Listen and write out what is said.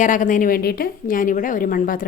തയ്യാറാക്കുന്നതിന് വേണ്ടിയിട്ട് ഞാനിവിടെ ഒരു മൺപാത്രം.